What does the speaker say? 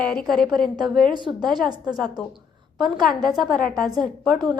तयारी करेपर्यंत वेळसुद्धा जास्त जातो, पण कांद्याचा पराठा झटपट होणार.